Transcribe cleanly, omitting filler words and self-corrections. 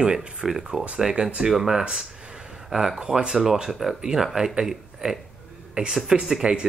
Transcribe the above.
It through the course. They're going to amass quite a lot of, you know, a sophisticated